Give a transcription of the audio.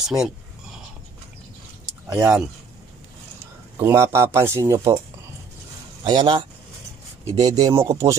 Ayan. Kung mapapansin nyo po. Ayan na. Ide-demo ko po sa